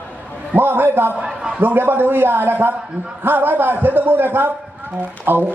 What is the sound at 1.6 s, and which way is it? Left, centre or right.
A man's voice, right.